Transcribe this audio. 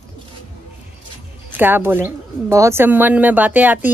क्या बोले, बहुत से मन में बातें आती।